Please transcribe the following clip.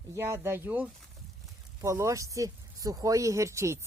Я даю по ложці сухої гірчиці.